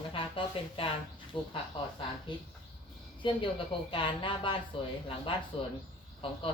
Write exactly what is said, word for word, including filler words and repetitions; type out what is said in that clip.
นะคะก็เป็นการปลูกผักปลอดสารพิษ เชื่อมโยงกับโครงการหน้าบ้านสวยหลังบ้านสวนของก.